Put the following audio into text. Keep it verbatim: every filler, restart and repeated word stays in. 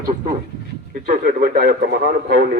ఇచ్చేసినటువంటి ఆ యొక్క మహానుభావుని.